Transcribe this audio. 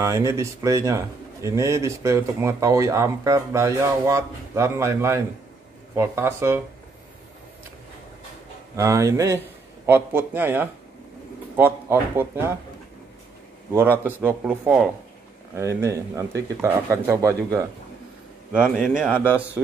Nah, ini displaynya. Ini display untuk mengetahui ampere, daya, watt, dan lain-lain, voltase. Nah, ini outputnya ya, code outputnya 220 volt. Nah, ini nanti kita akan coba juga. Dan ini ada